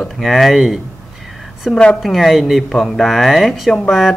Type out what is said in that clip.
ថ្ងៃ។ សម្រាប់ថ្ងៃនេះផងដែរ ខ្ញុំបាទ